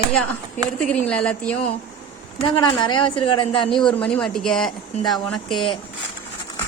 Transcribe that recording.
ஐயா எடுத்துக்கிறீங்களா எல்லாத்தையும்? இந்தாங்கடா, நிறையா வச்சிருக்காடா. இந்தா நீ ஒரு மணி மாட்டிக்க. இந்தா உனக்கு.